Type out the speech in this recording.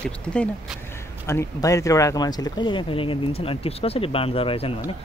Tips दिँदैन। अनि बाहिरतिरबाट आएको मान्छेले कहिलेकाहीँ कहिलेकाहीँ दिन्छन्। अनि टिप्स कसरी बाँड्दो रहेछन् भने।